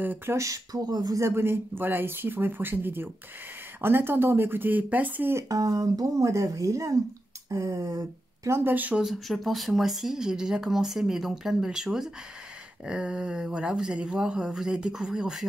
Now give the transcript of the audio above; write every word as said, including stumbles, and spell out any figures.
Cloche pour vous abonner, voilà, et suivre mes prochaines vidéos. En attendant, bah, écoutez, passez un bon mois d'avril. Euh, plein de belles choses, je pense, ce mois-ci. J'ai déjà commencé, mais donc plein de belles choses. Euh, voilà, vous allez voir, vous allez découvrir au fur